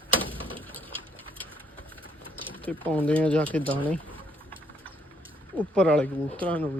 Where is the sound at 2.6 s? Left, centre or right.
Centre.